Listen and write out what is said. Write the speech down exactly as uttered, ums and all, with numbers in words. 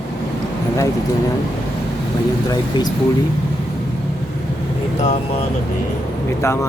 Alright, ito na yan. Kanyang drive face pulley. May tama na din. May tama.